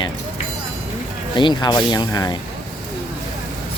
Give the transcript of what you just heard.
ได้ยินข่าวว่าอีหยังหาย